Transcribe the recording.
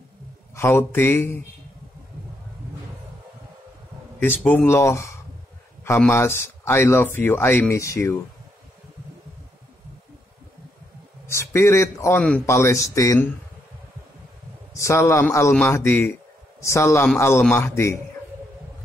Houthi, Hizbullah, Hamas, I love you, I miss you. Spirit on Palestine, Salam Al-Mahdi, Salam Al-Mahdi.